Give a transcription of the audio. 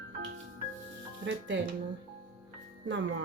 Ретельно намазуємо.